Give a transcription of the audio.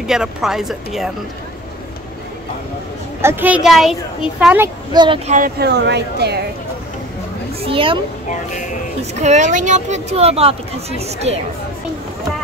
Get a prize at the end. Okay guys, we found a little caterpillar right there. See him? He's curling up into a ball because he's scared.